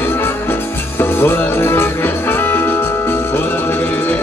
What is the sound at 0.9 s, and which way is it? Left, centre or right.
Music, left.